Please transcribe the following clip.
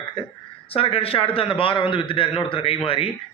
சரக்கு அடிச்சு அடுத்து அந்த பாரை வந்து விற்றுட்டார் இன்னொருத்தர் கைமாறி.